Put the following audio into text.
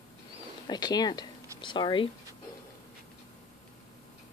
I can't. Sorry.